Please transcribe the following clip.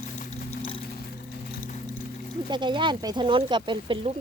ขี่จักรยานไปถนนก็เป็นหลุม